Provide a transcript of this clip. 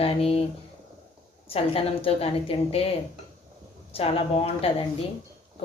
కానీ చల్లదనంతో కానీ తింటే చాలా బాగుంటుందండి.